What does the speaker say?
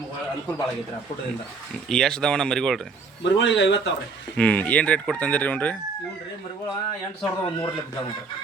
ಅನುಕೂಲ ಭಾಳ ಆಗೈತ್ರಿ ಆ ಫುಡ್ದಿಂದ. ಎಷ್ಟು ಅದಾವಣ್ಣ ಮರಿಗಳು ರೀ? ಮರಿಗಳಿಗೆ 50 ಅವ್ರಿ. ಏನು ರೇಟ್ ಕೊಡ್ತಂದಿರಿ ಇವ್ನು ರೀ? ಇವ್ನ್ರಿ ಮರಿಗಳ 8100 ಬಿದ್ದಾವ ನೋಡ್ರಿ.